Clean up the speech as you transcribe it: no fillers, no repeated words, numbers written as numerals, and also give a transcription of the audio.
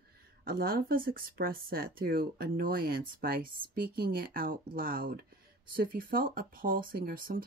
A lot of us express that through annoyance by speaking it out loud. So if you felt a pulsing or some